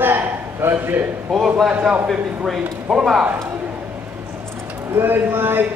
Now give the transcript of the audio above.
Touch it. Pull those lats out, 53. Pull them out. Good, Mike.